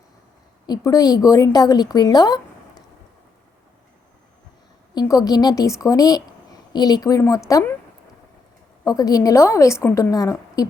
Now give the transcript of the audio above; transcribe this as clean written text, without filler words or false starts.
ఇప్పుడు ఈ గోరింటాకు లిక్విడ్లో ఇంకో గిన్నె తీసుకొని ఈ లిక్విడ్ మొత్తం ఒక గిన్నెలో వేసుకుంటున్నాను.